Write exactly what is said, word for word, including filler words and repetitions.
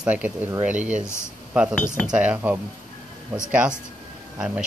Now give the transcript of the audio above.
Like it, it really is part of this entire hub was cast and.